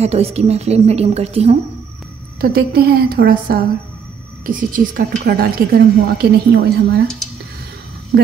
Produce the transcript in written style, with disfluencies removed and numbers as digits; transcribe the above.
तो इसकी मैं फ्लेम मीडियम करती हूँ। तो देखते हैं थोड़ा सा किसी चीज़ का टुकड़ा डाल के गर्म हुआ कि नहीं ऑयल हमारा।